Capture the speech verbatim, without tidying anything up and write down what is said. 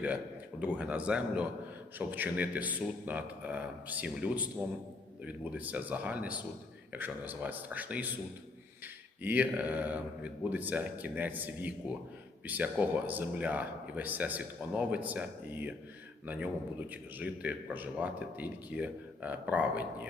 Вдруге на землю, щоб вчинити суд над е, всім людством. Відбудеться загальний суд, якщо називають страшний суд, і е, відбудеться кінець віку, після якого земля і весь всесвіт оновиться, і на ньому будуть жити, проживати тільки е, праведні.